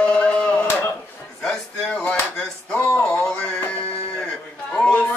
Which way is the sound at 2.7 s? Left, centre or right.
Centre.